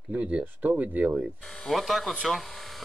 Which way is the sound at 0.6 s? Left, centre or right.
Right.